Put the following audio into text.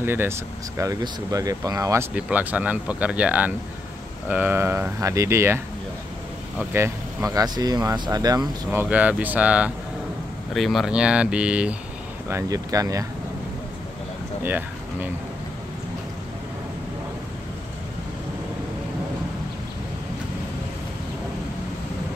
Ahli sekaligus sebagai pengawas di pelaksanaan pekerjaan HDD ya. Oke, makasih Mas Adam. Semoga bisa reamernya dilanjutkan ya. Ya, amin.